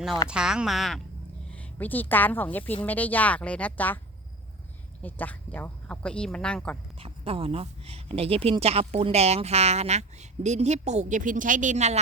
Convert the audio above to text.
หน่อช้างมา วิธีการของยายพินไม่ได้ยากเลยนะจ๊ะ นี่จ้ะเดี๋ยวเอาเก้าอี้มานั่งก่อนทำต่อเนาะเดี๋ยวยายพินจะเอาปูนแดงทานะ ดินที่ปลูกยายพินใช้ดินอะไร